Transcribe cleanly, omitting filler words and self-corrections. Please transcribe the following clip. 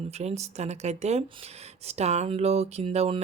Friends, తనకైతే స్టాండ్లో కింద ఉన్న.